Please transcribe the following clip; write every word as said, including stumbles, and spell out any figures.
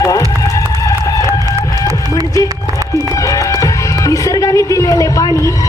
वा. म्हणजे निसर्गाने दिलेले पाणी.